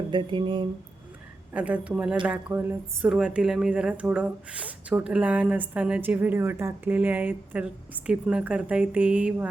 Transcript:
पद्धतीने आता तुम्हाला दाखवलं. सुरुवातीला मी जरा थोडं छोटं लहान असतानाचे व्हिडिओ टाकलेले आहेत, तर स्किप न करता तेही.